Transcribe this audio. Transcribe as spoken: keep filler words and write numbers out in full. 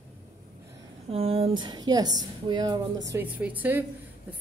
And yes, we are on the three three two, the